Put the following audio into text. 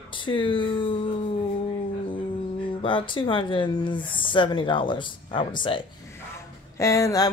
To about $270, I would say. And I